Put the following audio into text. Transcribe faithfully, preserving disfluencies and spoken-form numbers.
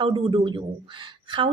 เขาดูดูอยู่ เขา